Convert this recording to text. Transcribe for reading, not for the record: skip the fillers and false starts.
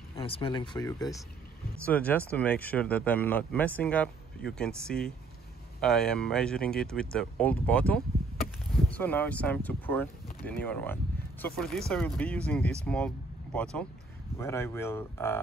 I'm smelling for you guys. So just to make sure that I'm not messing up, you can see I am measuring it with the old bottle. So now it's time to pour the newer one. So for this I will be using this small bottle where I will